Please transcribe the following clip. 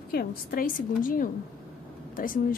O quê? Uns 3 segundinhos? 3 segundos.